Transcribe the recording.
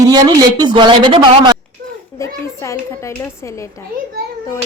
Biryani leg piece গলায় বেঁধে বাবা মা। দেখি চাইল খাটাইলো ছেলেটা। তো।